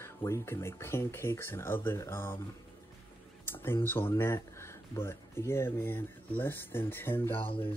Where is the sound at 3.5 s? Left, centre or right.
Centre.